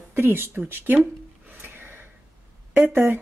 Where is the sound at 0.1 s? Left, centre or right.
Right.